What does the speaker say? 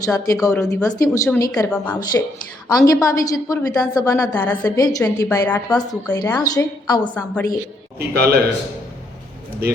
જાતીય ગૌરવ દિવસની ઉજવણી કરવામાં આવશે. આ અંગે પાવી જેતપુર વિધાનસભાના ધારાસભ્ય જયંતિભાઈ રાઠવા શું કહી રહ્યા છે, આવો સાંભળીએ. આવતીકાલે.